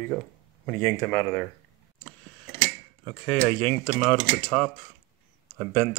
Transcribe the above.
You go. I'm going to yank them out of there. Okay, I yanked them out of the top. I bent